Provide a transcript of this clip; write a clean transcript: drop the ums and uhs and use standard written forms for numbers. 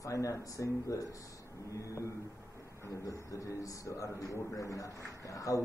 Financing that's new, that is out of the ordinary? I mean, how